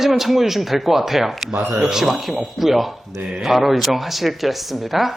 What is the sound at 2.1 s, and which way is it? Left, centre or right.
Speech, centre.